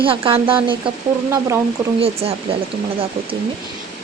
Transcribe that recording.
ह्या कांदा नाही का पूर्ण ब्राऊन करून घ्यायचा आहे आपल्याला, तुम्हाला दाखवते मी.